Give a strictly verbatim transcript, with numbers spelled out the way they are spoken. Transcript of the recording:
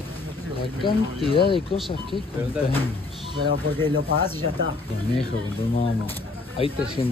La cantidad de cosas que compramos. Pero porque lo pagás y ya está. Conejo, compró mamá. Hay trescientos.